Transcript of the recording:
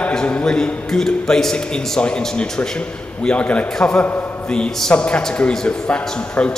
Is a really good basic insight into nutrition. We are going to cover the subcategories of fats and protein.